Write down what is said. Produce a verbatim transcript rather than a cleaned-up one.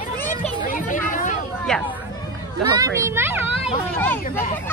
Yes. The whole parade. Mommy, my eyes.